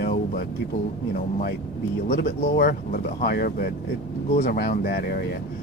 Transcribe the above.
But people, you know, might be a little bit lower, a little bit higher, but it goes around that area.